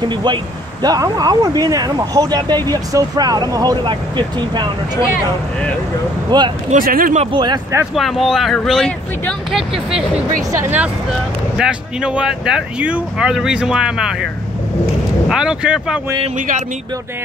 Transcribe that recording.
Can be waiting. I want to be in that, and I'm gonna hold that baby up so proud. I'm gonna hold it like a 15 pounder, 20 pounder. Yeah, there you go. What? Listen, there's my boy. That's why I'm all out here, really. Hey, if we don't catch a fish, we bring something else though. That's, you know what? That you are the reason why I'm out here. I don't care if I win. We got to meet Bill Dan.